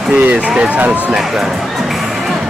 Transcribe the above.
ที่ Station Snack นะ